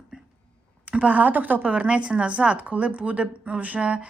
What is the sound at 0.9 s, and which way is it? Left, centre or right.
A woman's voice, right.